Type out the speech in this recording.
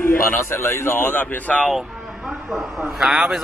Và nó sẽ lấy gió ra phía sau. Khá bây giờ.